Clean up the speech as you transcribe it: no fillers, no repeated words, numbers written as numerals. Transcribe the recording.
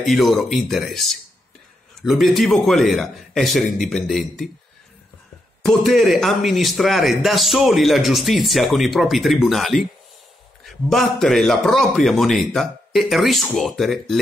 I loro interessi. L'obiettivo qual era? Essere indipendenti, poter amministrare da soli la giustizia con i propri tribunali, battere la propria moneta e riscuotere le